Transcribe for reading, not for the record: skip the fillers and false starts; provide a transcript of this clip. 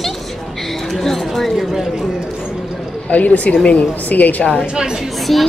Oh, you didn't see the menu. C-H-I. C.